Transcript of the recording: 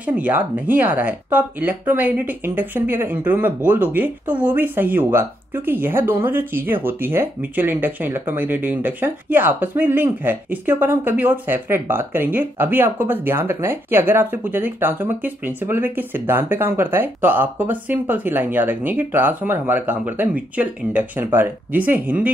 याद नहीं आ रहा है तो आप इलेक्ट्रोमैग्नेटिक इंडक्शन भी अगर इंटरव्यू में बोल दोगे तो वो भी सही होगा, क्योंकि यह दोनों जो चीजें होती है mutual induction, electromagnetic induction, ये आपस में लिंक है। इसके ऊपर हम कभी और सेपरेट बात करेंगे। अभी आपको बस ध्यान रखना है कि अगर आपसे पूछा जाए कि ट्रांसफार्मर किस प्रिंसिपल पे, किस सिद्धांत पे काम करता है, तो आपको बस सिंपल सी लाइन याद रखनी है कि ट्रांसफार्मर हमारा काम करता है म्यूचुअल इंडक्शन पर, जिसे हिंदी